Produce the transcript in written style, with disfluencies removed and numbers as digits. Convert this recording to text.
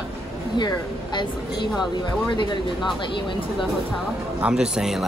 Here as Yeehaw Levi, what were they gonna do? Not let you into the hotel? I'm just saying,